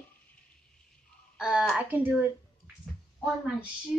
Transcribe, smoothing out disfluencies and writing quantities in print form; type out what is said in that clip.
I can do it on my shoe.